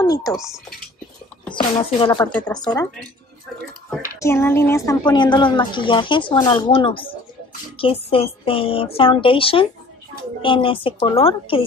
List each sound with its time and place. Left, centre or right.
0.0 s speech: centre
0.4 s speech: centre
1.5 s a woman's voice: centre
4.2 s a woman's voice: centre